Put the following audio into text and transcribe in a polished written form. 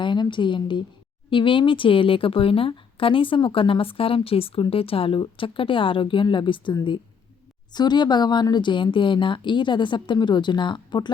చేయండి. ఇవేమీ చేయలేకపోయినా కనీసం ఒక నమస్కారం చేసుకుంటే చాలు, చక్కటి ఆరోగ్యం లభిస్తుంది. సూర్య భగవానుడి జయంతి అయిన ఈ రథసప్తమి రోజున పొట్ల.